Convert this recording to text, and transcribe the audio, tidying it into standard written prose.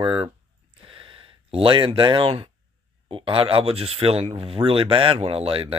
Where laying down, I was just feeling really bad when I laid